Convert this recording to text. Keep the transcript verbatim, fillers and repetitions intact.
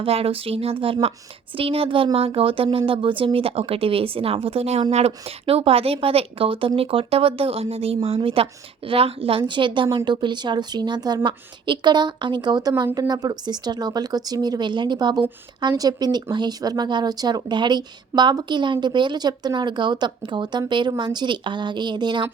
నవ్వాడు శ్రీనాథ్ వర్మ. శ్రీనాథ్ వర్మ గౌతమ్ నంద భుజం మీద ఒకటి వేసి నవ్వుతూనే ఉన్నాడు. నువ్వు పదే పదే గౌతమ్ని కొట్టవద్దు అన్నది మాన్విత. రా లంచ్ చేద్దామంటూ పిలిచాడు శ్రీనాథ్ వర్మ. ఇక్కడ అని గౌతమ్ అంటున్నప్పుడు సిస్టర్ లోపలికొచ్చి మీరు వెళ్ళండి బాబు అని చెప్పింది. మహేష్ వర్మ గారు వచ్చారు. డాడీ, బాబుకి ఇలాంటి పేర్లు చెప్తున్నాడు గౌతమ్. గౌతమ్ పేరు మంచిది, అలాగే ఏదైనా.